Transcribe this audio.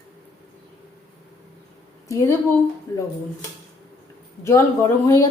দিয়ে দেবো লবণ। জল গরম হয়ে গেছে।